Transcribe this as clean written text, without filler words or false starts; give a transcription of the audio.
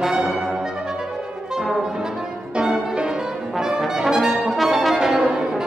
(no speech)